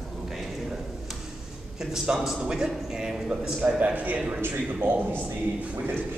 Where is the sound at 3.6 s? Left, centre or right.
Right.